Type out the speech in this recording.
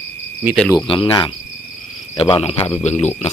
มีแต่รูปงามๆ แต่บ่าวหนองพาไปเบิ่งรูปเนาะ